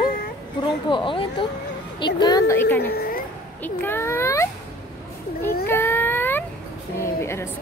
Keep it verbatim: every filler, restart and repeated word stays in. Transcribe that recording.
Burung boong itu. Ikan tuh ikannya. Ikan. Ikan. Ini W R.